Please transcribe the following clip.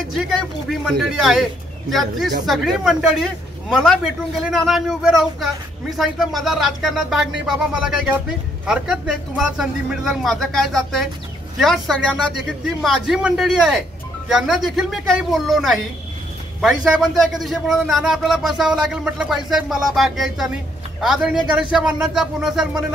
जी काही उभी मंडळी आहे त्यातली सगळी मंडळी मला भेटून गेली, नाना आम्ही उभे राहू का? मी सांगितलं माझा राजकारणात भाग नाही बाबा, मला काही घ्यायचं नाही, हरकत नाही, तुम्हाला संधी मिळेल, माझं काय जातंय. त्या सगळ्यांना देखील, ती माझी मंडळी आहे, त्यांना देखील मी काही बोललो नाही. बाईसाहेबांचा एका दिवशी बोलला, नाना आपल्याला बसावं लागेल. म्हटलं बाईसाहेब मला भाग घ्यायचा नाही. आदरणीय घनश्याम अण्णांचा पुन्हा म्हणे.